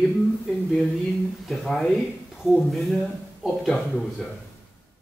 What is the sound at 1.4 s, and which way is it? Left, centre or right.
Speech, centre.